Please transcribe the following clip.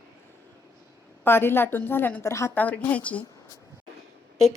पारी लाटून झाल्यानंतर हातावर घ्यायची. एक.